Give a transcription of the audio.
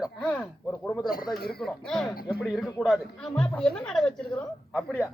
ஒரு குடும்பத்துல அப்படித்தான் இருக்கணும், எப்படி இருக்க கூடாது. ஆமா, அப்படி என்ன நாடகம் வச்சிருக்கிறோம்? அப்படியா?